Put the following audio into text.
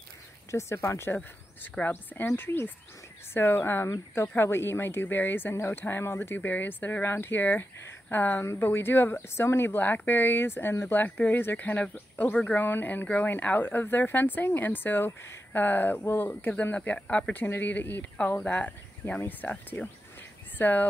Just a bunch of scrubs and trees. So they'll probably eat my dewberries in no time, all the dewberries that are around here. But we do have so many blackberries, and the blackberries are kind of overgrown and growing out of their fencing. And so we'll give them the opportunity to eat all of that yummy stuff too. So.